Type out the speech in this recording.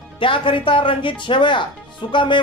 त्याकरिता रंगीत शेवया, सुकामेवा.